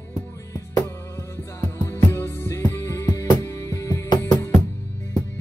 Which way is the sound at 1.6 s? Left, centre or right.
Left.